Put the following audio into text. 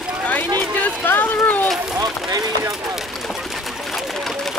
All you need to do is follow the rules. Oh, maybe he doesn't.